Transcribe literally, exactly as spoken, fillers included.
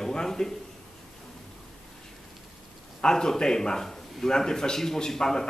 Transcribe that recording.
Avanti. Altro tema, durante il fascismo si parla